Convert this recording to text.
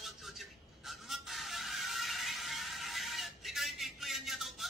వచ్చింది. ఇన్ఫ్లుయెంజాతో.